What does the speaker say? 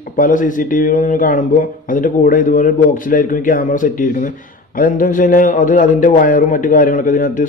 പല CCTVകളും നിങ്ങൾ കാണുമ്പോൾ അതിന്റെ കൂടെ ഇതുപോലെ ബോക്സിലായിരിക്കും ക്യാമറ സെറ്റ് ചെയ്തിരിക്കുന്നത്. അതെന്താണെന്ന് വെച്ച് കഴിഞ്ഞാൽ അത് അതിന്റെ വയറും മറ്റു കാര്യങ്ങളൊക്കെ ഇതിനകത്ത്.